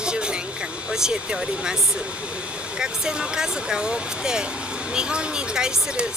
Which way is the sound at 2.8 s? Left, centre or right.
Centre.